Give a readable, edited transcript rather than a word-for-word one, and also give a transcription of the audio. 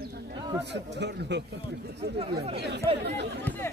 Torno.